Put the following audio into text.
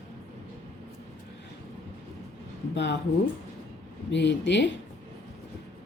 বাহু ভেদে।